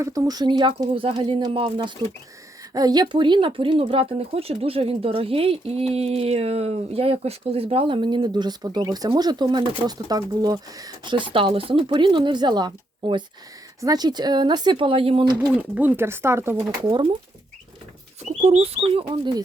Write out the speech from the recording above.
Тому що ніякого взагалі нема в нас тут. Є Пуріна, Пуріну брати не хочу, дуже він дорогий, і я якось колись брала, мені не дуже сподобався. Може, то в мене просто так було, щось сталося. Ну, Пуріну не взяла. Ось. Значить, насипала їм он бункер стартового корму з кукурузкою. Он, дивіться.